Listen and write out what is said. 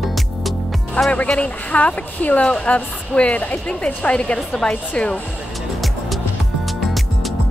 All right, we're getting half a kilo of squid. I think they try to get us to buy two.